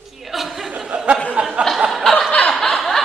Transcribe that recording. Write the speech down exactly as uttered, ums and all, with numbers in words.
You.